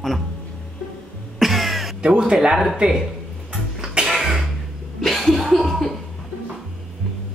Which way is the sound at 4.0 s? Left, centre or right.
Centre.